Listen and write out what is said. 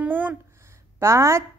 بعد.